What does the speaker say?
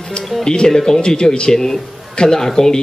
犁田的工具，就以前看到阿公犁。